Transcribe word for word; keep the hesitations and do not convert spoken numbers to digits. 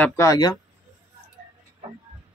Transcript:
आपका आ गया।